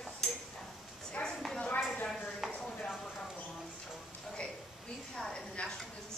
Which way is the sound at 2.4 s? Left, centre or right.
Centre.